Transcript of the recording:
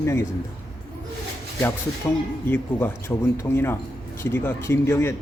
선명해진다. 약수통 입구가 좁은 통이나 길이가 긴 병에